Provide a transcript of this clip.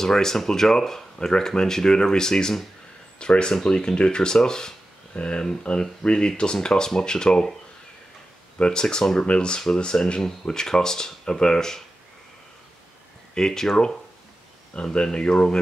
It's a very simple job. I'd recommend you do it every season. It's very simple, you can do it yourself, and it really doesn't cost much at all. About 600 mils for this engine, which cost about €8, and then €1 euro.